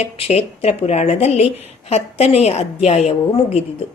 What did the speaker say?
ಕ್ಷೇತ್ರ ಪುರಾಣದಲ್ಲಿ 10ನೆಯ ಅಧ್ಯಾಯವು ಮುಗಿದಿತು.